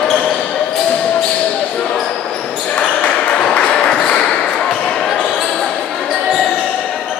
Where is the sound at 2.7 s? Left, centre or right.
Left.